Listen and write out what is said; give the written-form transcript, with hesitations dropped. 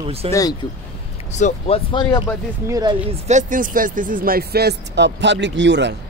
Thank you. So what's funny about this mural is, first things first, this is my first public mural.